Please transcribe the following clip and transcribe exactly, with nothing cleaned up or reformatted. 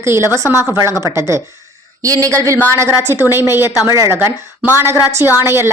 இலவசமாக வழங்கப்பட்டது. இந்நிகழ்வில் மாநகராட்சி துணை மேயர் தமிழழகன், மாநகராட்சி ஆணையர்.